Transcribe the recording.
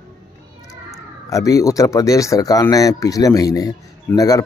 अभी उत्तर प्रदेश सरकार ने पिछले महीने नगर।